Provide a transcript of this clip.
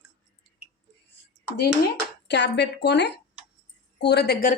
దీన్ని క్యాప్ పెట్టుకొని కూర దగ్గర.